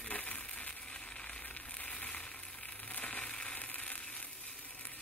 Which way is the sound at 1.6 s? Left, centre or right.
Left.